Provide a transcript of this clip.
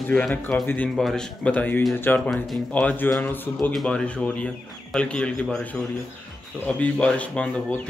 जो है ना काफ़ी दिन बारिश बताई हुई है, 4-5 दिन। आज जो है ना सुबह की बारिश हो रही है, हल्की हल्की बारिश हो रही है। तो अभी बारिश बंद होती।